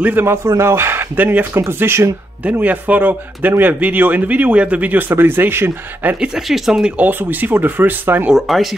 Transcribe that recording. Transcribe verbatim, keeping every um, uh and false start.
Leave them out for now. Then we have composition, then we have photo, then we have video. In the video we have the video stabilization, and it's actually something also we see for the first time, or I see.